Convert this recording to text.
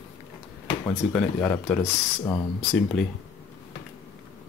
Once you connect the adapter, just simply